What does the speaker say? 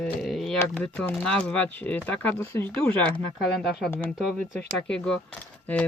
Jakby to nazwać, taka dosyć duża jak na kalendarz adwentowy, coś takiego.